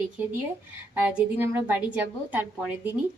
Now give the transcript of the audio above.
রেখে দিয়ে যেদিন আমরা বাড়ি যাব তার পরের দিনই।